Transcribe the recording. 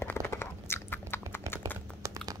(no speech)